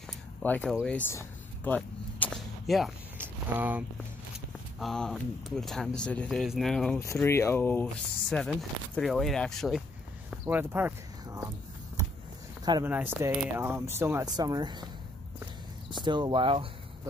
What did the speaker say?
Like always. But yeah. What time is it? It is now 3:07, 3:08 actually. We're at the park. Kind of a nice day. Still not summer. Still a while.